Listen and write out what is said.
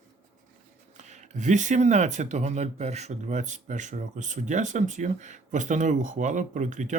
18.01.21 року суддя Самсін постановив ухвалу про відкриття.